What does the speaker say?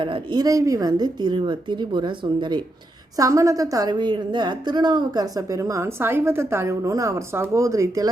இறைவி வந்து திரிபுர சுந்தரி. சமணத்தை தழுவி இருந்த திருநாவுக்கரச பெருமான் சைவத்தை தழுவணும்னு அவர் சகோதரி.